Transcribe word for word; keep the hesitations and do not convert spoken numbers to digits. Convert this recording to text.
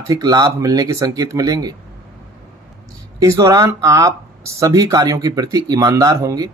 आर्थिक लाभ मिलने के संकेत मिलेंगे। इस दौरान आप सभी कार्यों के प्रति ईमानदार होंगे।